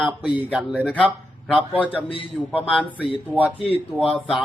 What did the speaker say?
ปีกันเลยนะครับ ครับก็จะมีอยู่ประมาณ 4 ตัวที่ตัวสา